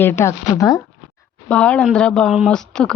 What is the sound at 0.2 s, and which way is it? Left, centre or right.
Speech, left.